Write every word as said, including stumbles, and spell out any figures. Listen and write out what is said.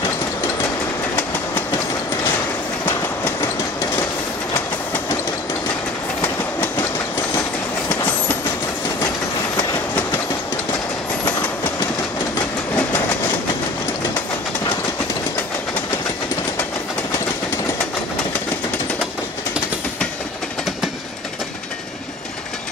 (no speech)